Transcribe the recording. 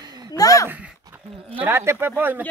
No. Espérate, pues, voy.